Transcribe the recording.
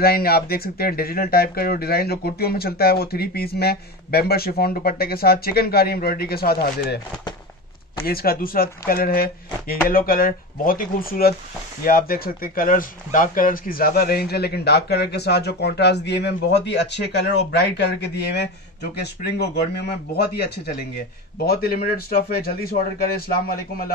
Design आप देख सकते हैं, डिजिटल टाइप का जो डिजाइन जो कुर्तियों में चलता है वो 3 पीस में बेम्बर शिफॉन दुपट्टे के साथ चिकनकारी एम्ब्रॉयडरी के साथ हाजिर है। ये इसका दूसरा कलर है, ये येलो कलर बहुत ही खूबसूरत। ये आप देख सकते हैं colours, dark colours की ज्यादा रेंज है, लेकिन डार्क कलर के साथ जो कॉन्ट्रास्ट दिए हुए हैं बहुत ही अच्छे कलर और ब्राइट कलर के दिए हुए हैं, जो कि स्प्रिंग और गर्मियों में बहुत ही अच्छे चलेंगे। बहुत ही लिमिटेड स्टफ है, जल्दी से ऑर्डर करें। अस्सलाम वालेकुम।